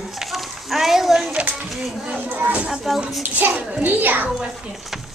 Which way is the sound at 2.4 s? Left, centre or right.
Right.